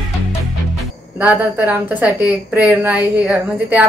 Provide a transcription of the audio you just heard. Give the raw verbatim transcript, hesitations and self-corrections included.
दादा तर आमच्यासाठी एक प्रेरणा ही, म्हणजे ते.